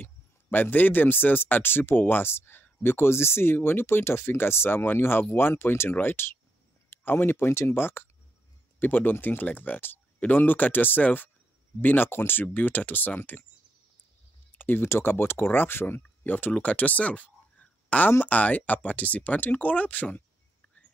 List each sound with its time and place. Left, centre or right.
0.0 s speech: left
14.6 s a sound: left
14.9 s speech: left